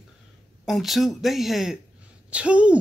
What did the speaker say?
On two, they had two.